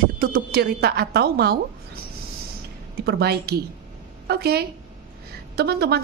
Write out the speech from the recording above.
Tutup cerita atau mau diperbaiki? Oke. Teman-teman.